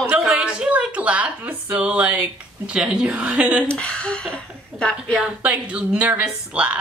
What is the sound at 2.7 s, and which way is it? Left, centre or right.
Speech, centre.